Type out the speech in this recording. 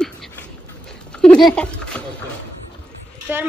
तो यार।